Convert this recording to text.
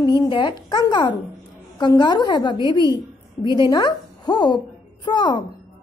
Mean that kangaroo. Kangaroo have a baby within a hop. Frog.